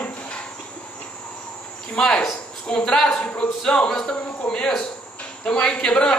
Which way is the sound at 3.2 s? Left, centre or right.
Left.